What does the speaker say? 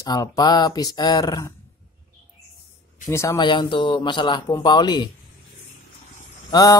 Alpha, Peace R. Ini sama ya untuk masalah pompa oli.